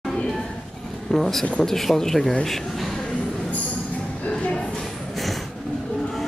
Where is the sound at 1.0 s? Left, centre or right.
Centre.